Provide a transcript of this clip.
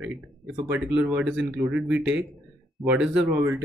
Right? If a particular word is included, we take what is the probability.